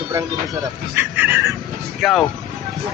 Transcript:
Sobrang masarap. Ikaw.